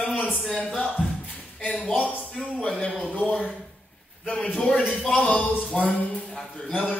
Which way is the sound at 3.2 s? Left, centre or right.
Left.